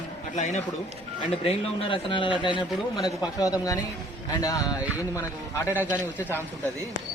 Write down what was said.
అట్లా అయినప్పుడు అండ్ బ్రెయిన్లో ఉన్న రక్తనాళాలు అట్లా అయినప్పుడు మనకు పక్షవాతం కానీ అండ్ ఏంది మనకు హార్ట్ అటాక్ కానీ వచ్చే ఛాన్స్ ఉంటుంది.